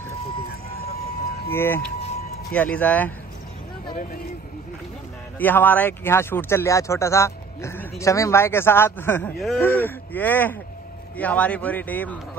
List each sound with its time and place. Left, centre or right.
1.5 s a man's voice: centre
3.9 s speech: left
5.4 s a man's voice: centre